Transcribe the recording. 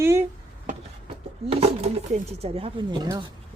22cm짜리 화분이에요.